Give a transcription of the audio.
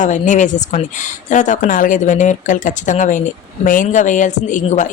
అవన్నీ వేసేసుకోండి. తర్వాత ఒక 4-5 ఎండుమిరపకాయలు ఖచ్చితంగా వేయండి. మెయిన్గా వేయాల్సింది ఇంగువ.